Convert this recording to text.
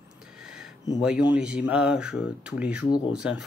Nous voyons les images tous les jours aux infos.